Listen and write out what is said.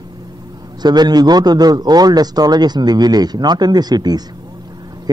So when we go to those old astrologers in the village, not in the cities.